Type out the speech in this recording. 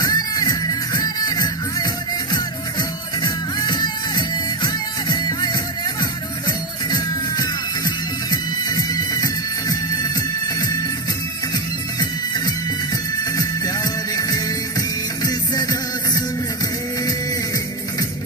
प्यार के गीत जरा सुन ले।